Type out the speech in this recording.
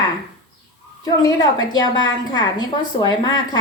ช่วงนี้ดอกกระเจียวบานค่ะ นี่ก็สวยมากค่ะ